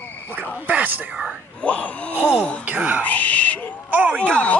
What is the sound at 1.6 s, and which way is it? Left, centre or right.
Wail, left.